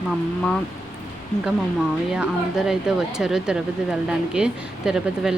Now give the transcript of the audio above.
మా అమ్మ ఇంకా మా మావయ్య అందరూ అయితే వచ్చారు తిరుపతి వెళ్ళడానికి. తిరుపతి.